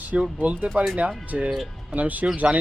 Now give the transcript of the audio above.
Sure বলতে পারি না যে, মানে আমি শিওর জানি।